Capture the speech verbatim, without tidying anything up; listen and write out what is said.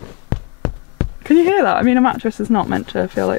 Can you hear that? I mean, a mattress is not meant to feel like